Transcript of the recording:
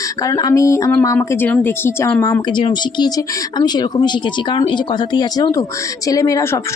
কারণ আমি আমার মা আমাকে যেরকম দেখিয়েছে, আমার মা আমাকে যেরকম শিখিয়েছে, আমি সেরকমই শিখেছি। কারণ এই যে কথাতেই আছে জানো তো, ছেলেমেয়েরা সব।